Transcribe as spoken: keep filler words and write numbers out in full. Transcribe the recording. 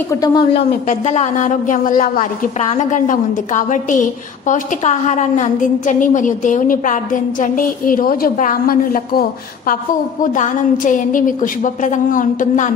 కుటుంబంలో మీ పెద్దల అనారోగ్యం వల్ల వారికి ప్రాణగండం ఉంది కాబట్టి పౌష్టికాహారాన్ని అందించండి మరియు దేవుని ప్రార్థించండి. ఈ రోజు బ్రాహ్మణులకు పప్పు ఉప్పు దానం చేయండి, మీకు శుభప్రదంగా ఉంటుంది.